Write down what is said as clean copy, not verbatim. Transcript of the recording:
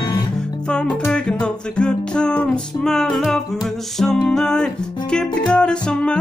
If I'm a pagan of the good times, my lover is some night. Keep the goddess on my.